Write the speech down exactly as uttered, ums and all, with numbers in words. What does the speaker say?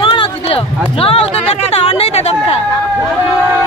କଣ ଅଛି ଦିଅ? ନ ହଉ ତ ଦେଖ, ଅନେଇତା ଦେଖା।